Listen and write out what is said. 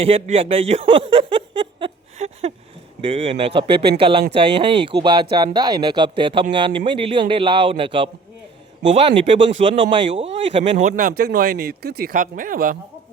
เฮ็ดเวียกได้อยู่ เด้อนะครับ ไปเป็นกำลังใจให้ครูบาอาจารย์ได้นะครับ แต่ทำงานนี่ไม่ได้เรื่องได้ราวนะครับ เมื่อวานนี่ไปเบิ่งสวนหน่อไม้โอ้ยคันแม่นหดน้ำจักหน่อยนี่คือสิคักแม้วะ